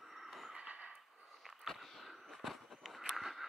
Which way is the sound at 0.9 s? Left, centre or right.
Centre.